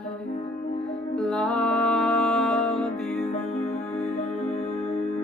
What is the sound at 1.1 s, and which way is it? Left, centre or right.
Music, centre.